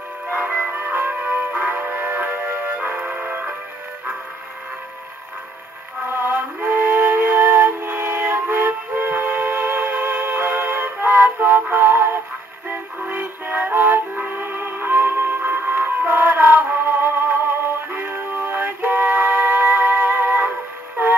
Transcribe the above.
A million years it seems have gone by since we shared our dreams, but I'll hold you again.